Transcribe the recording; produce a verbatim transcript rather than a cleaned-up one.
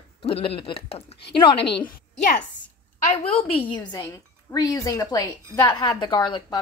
You know what I mean. Yes, I will be using, reusing the plate that had the garlic butter.